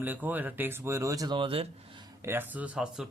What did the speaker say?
লেখো, এটা টেক্সট বইয়ে রয়েছে তোমাদের 167।